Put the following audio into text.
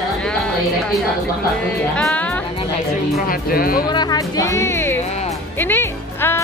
Kita mulai review satu persatu ya. Haji, umroh haji. Umroh haji. Ini.